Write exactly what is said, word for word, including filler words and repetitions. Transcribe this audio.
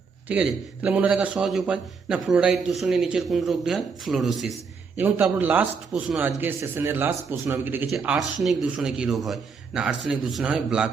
ঠিক আছে, তাহলে মনে রাখার সহজ উপায় না, ফ্লোরাইড দূষণে নিচের কোন রোগটি হয়? ফ্লোরোসিস। এবং তারপর লাস্ট প্রশ্ন, আজকের সেশনের লাস্ট প্রশ্ন আমি কি রেখেছি, আর্সেনিক দূষণে কি রোগ হয়? না, আর্সেনিক দূষণে হয় ব্ল্যাক।